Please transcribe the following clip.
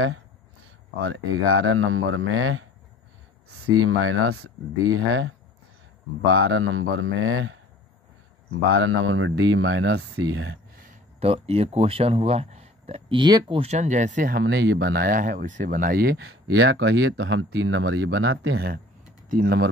और 11 नंबर में C minus D है, 12 नंबर में D minus C है। तो ये क्वेश्चन हुआ। तो ये क्वेश्चन जैसे हमने ये बनाया है वैसे बनाइए, या कहिए तो हम 3 नंबर ये बनाते हैं, 3 नंबर।